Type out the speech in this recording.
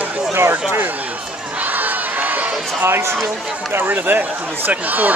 Guard too. His eye shield, got rid of that in the second quarter.